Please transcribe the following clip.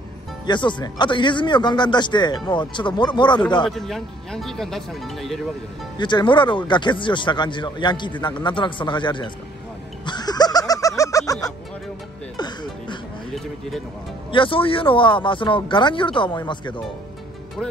いや、そうですね。あと入れ墨をガンガン出して、もうちょっとモラルが。別にヤンキー感出すためにみんな入れるわけじゃない。言っちゃう、モラルが欠如した感じのヤンキーって、なんかなんとなくそんな感じあるじゃないですか。まあね。ヤンキーに憧れを持ってタトゥーって入れるのかな、入れ墨って入れるのかな。いや、そういうのはまあその柄によるとは思いますけど。これ。